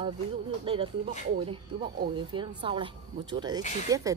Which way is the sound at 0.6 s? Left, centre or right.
Centre.